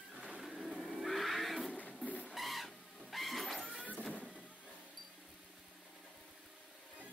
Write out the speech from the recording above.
(no speech)